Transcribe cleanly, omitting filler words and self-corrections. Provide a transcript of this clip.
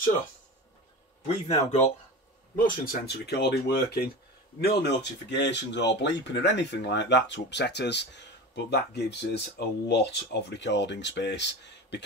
So, we've now got motion sensor recording working, no notifications or bleeping or anything like that to upset us, but that gives us a lot of recording space.